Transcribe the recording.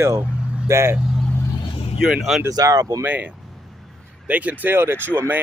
That you're an undesirable man. They can tell that you're a man.